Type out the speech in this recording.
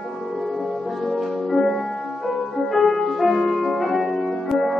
(no speech)